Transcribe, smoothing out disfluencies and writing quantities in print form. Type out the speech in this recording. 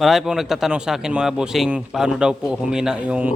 Marami pong nagtatanong sa akin mga bossing, paano daw po humina yung